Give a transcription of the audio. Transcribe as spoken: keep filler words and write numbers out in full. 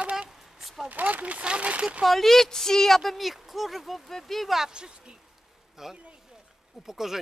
Z powodu samej tej policji, ja bym ich kurwów wybiła wszystkich. Tak? Upokorzenie.